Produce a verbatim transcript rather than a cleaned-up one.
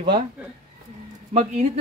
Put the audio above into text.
Diba? Mag-init na.